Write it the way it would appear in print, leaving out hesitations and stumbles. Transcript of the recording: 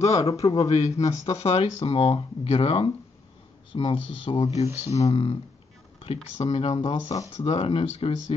Där, då provar vi nästa färg som var grön. Som alltså såg ut som en prick som Miranda har satt där. Nu ska vi se.